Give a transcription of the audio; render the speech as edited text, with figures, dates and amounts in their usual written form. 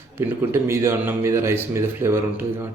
పిండుకుంటే మీద అన్నం మీద రైస్ మీద ఫ్లేవర్ ఉంటుంది కాబట్టి.